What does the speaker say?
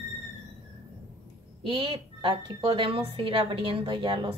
Y aquí podemos ir abriendo ya los